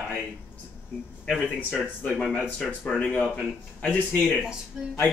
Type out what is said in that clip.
Everything starts, like my mouth starts burning up, and I just hate it. That's really I